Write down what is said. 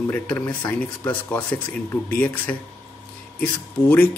Numerator में sine x plus cos x into d x है। इस पूरे।